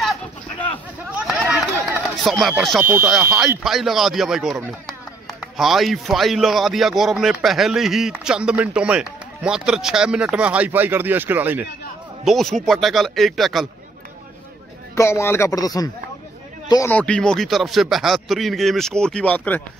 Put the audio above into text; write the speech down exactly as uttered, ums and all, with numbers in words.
समय पर सपोर्ट आया, हाई फाई लगा दिया भाई गौरव ने, हाई फाई लगा दिया गौरव ने पहले ही चंद मिनटों में, मात्र छह मिनट में हाई फाई कर दिया इस खिलाड़ी ने। दो सुपर टैकल, एक टैकल, कमाल का प्रदर्शन दोनों टीमों की तरफ से, बेहतरीन गेम। स्कोर की बात करें।